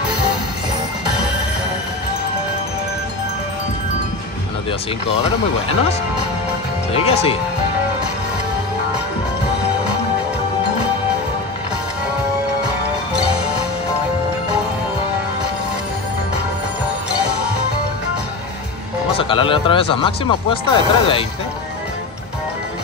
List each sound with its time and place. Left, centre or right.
6.9 s speech: left
19.1 s speech: centre